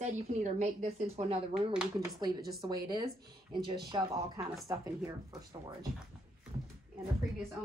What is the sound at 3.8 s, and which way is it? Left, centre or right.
Speech, centre.